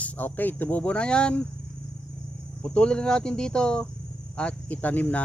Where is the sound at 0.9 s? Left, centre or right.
Left.